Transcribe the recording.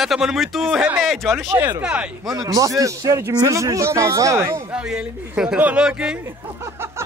Tá tomando muito remédio, olha o cheiro. Mano, nossa, que cheiro de mijo de cavalo. Ô, louco, hein?